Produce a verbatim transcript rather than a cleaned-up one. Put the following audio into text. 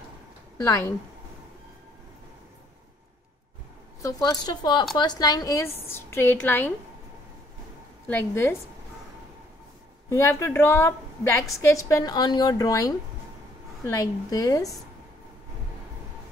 line. So first of all, first line is straight line like this. You have to draw a black sketch pen on your drawing like this.